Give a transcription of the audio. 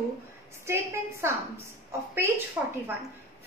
Statement sums of page 41.